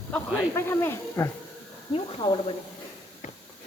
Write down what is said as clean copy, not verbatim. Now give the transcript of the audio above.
เอาขึ้นไปทำไม หิวเข่าแล้วบัดนี้